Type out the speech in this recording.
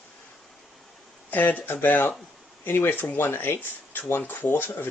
Add about anywhere from 1/8 to 1/4 of a